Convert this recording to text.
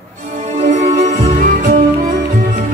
(no speech)